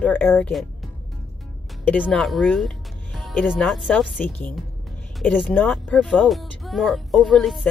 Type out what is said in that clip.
Or arrogant. It is not rude. It is not self-seeking. It is not provoked, nor overly